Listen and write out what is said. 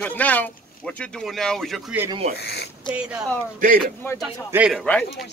Because now, what you're doing now is you're creating what? Data. Data. More data. Data, right?